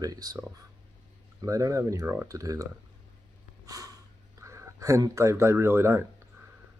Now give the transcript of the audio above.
About yourself. And they don't have any right to do that. And they really don't.